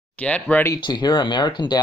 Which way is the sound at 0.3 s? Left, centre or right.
Centre.